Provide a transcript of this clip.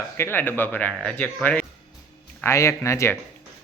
કેટલા ડબ્બા ભરાણા? હજી એક ભરાય, આ એક ને હજી એક.